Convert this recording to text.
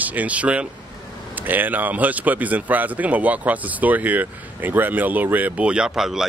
And shrimp and hush puppies and fries. I think I'm gonna walk across the store here and grab me a little Red Bull. Y'all probably like,